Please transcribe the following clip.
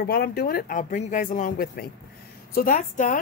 While I'm doing it, I'll bring you guys along with me. So that's done.